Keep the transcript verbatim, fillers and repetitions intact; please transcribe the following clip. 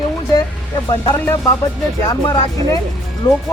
એવું છે કે બંધારણીય બાબતને ધ્યાનમાં રાખીને લોકો.